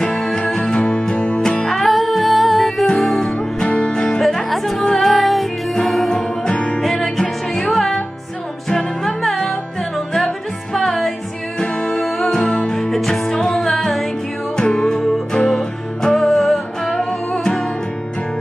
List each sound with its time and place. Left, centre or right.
0.0 s music: centre
3.3 s music: left
4.5 s music: centre
6.8 s music: centre
11.6 s music: centre
12.7 s music: centre